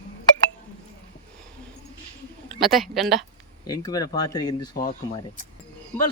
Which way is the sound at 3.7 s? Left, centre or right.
Centre.